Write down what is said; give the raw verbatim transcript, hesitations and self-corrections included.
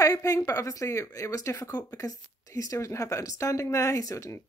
Coping, but obviously it was difficult because he still didn't have that understanding there. He still didn't.